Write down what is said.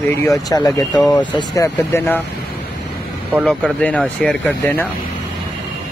Video अच्छा लगे तो सब्सक्राइब कर देना, फॉलो कर देना और शेयर कर देना।